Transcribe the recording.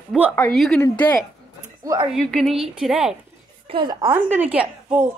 What are you gonna do? What are you gonna eat today? Because I'm gonna get full.